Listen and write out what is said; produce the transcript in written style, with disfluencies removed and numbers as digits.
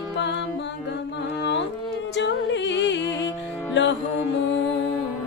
পা মা গা মা অঞ্জলি লহ।